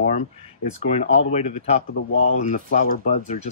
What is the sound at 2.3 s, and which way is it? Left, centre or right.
Speech, left.